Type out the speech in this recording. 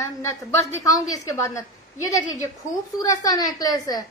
नथ बस दिखाऊंगी इसके बाद नथ। ये देख लीजिए खूबसूरत सा नेकलेस है।